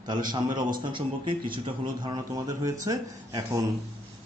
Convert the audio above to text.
তাহলে সাম্যের অবস্থান সম্পর্কে কিছুটা হলেও ধারণা তোমাদের হয়েছে। এখন।